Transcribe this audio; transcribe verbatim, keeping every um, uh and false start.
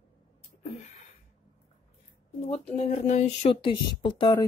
Ну вот, наверное, еще тысячи полторы.